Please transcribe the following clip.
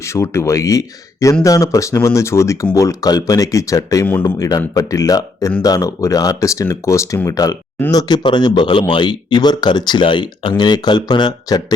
Shoot വൈകി. എന്താണ് പ്രശ്നമെന്ന് ചോദിക്കുമ്പോൾ കൽപ്പനയ്ക്ക് ചട്ടയും മുണ്ടും ഇടാൻ പറ്റില്ല, എന്താണ് ഒരു ആർട്ടിസ്റ്റിന് കോസ്റ്റ്യൂം ഇട്ടാൽ എന്നൊക്കെ പറഞ്ഞ് ബഹളമായി. ഇവർ കരച്ചിലായി. അങ്ങനെ കൽപ്പന ചട്ട.